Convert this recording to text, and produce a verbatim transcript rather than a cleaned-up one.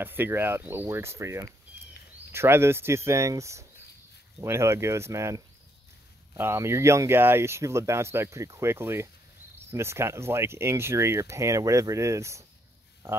Figure out what works for you. Try those two things. Let me know how it goes, man. Um, you're a young guy. You should be able to bounce back pretty quickly from this kind of like injury or pain or whatever it is.